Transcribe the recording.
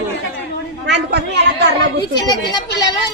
అందుకోసం ఎలా ధర్నా చిన్న చిన్న పిల్లలు.